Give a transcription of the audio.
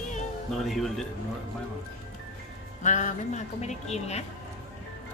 No, he will. No, ไม่มา มาไม่มาก็ไม่ได้กินไง。